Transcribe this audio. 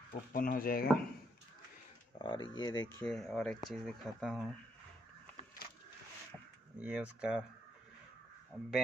Open हो जाएगा। और ये देखिए, और एक चीज़ दिखाता हूँ, ये उसका।